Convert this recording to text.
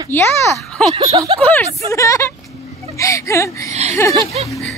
Yeah, of course.